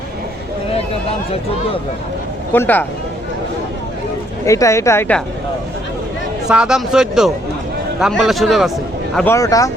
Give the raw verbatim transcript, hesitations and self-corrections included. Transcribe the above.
কোনটা? এইটা এটা এটা চা দাম চোদ্দ, দাম বলার সুযোগ আছে। আর বড়টা?